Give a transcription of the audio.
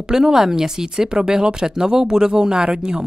Uplynulém měsíci proběhlo před novou budovou Národního.